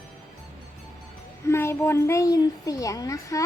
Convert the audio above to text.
ไมค์บนได้ยินเสียงนะคะ